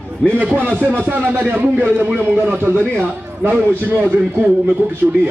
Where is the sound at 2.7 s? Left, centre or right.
Right.